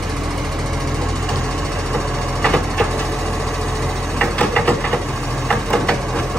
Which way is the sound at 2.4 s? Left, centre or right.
Centre.